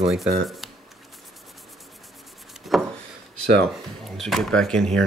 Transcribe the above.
Like that. So, once we get back in here.